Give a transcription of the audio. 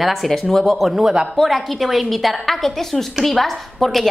Nada, si eres nuevo o nueva por aquí te voy a invitar a que te suscribas porque ya